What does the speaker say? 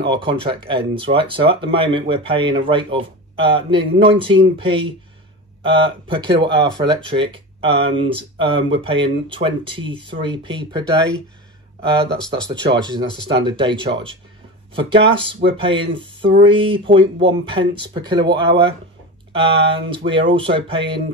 Our contract ends, right? So at the moment we're paying a rate of nearly 19p per kilowatt hour for electric, and we're paying 23p per day. That's the charge, isn't it? That's the standard day charge. For gas, we're paying 3.1 pence per kilowatt hour, and we are also paying